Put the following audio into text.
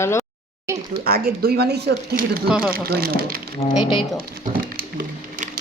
একটু আগে দই বানিয়েছি, ওর থেকে একটু দই নেবো। এইটাই তো।